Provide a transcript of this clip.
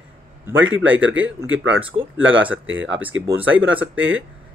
Multiply करके उनके plants को लगा सकते हैं। आप इसके बोनसाई बना सकते हैं।